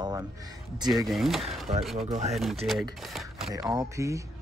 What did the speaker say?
While I'm digging, but we'll go ahead and dig. Are they all pea?